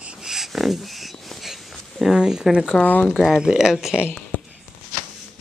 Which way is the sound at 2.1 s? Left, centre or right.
Centre.